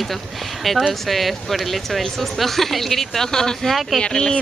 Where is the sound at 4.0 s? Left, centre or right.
Centre.